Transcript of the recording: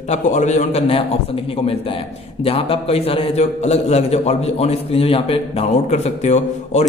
तो आपको always on का नया ऑप्शन देखने को मिलता है, जहाँ पे आप कई सारे जो अलग अलग जो always on screen जो यहाँ पे डाउनलोड कर सकते हो और।